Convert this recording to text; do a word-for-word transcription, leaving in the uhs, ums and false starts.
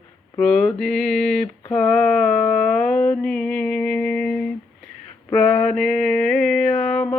প্রদীপ খানি প্রাণে।